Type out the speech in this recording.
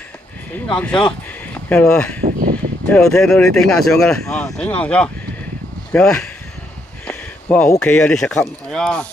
頂硬上。一路一路聽到你頂硬上噶啦。啊，頂硬上。有啊！哇，好企啊啲石級。係啊。